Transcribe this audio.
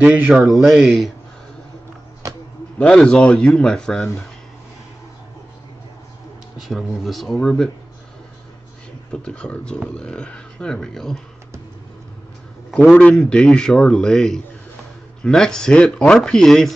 Desjarlais. That is all you, my friend. Just going to move this over a bit. Put the cards over there. There we go. Gordon Desjarlais. Next hit, RPA.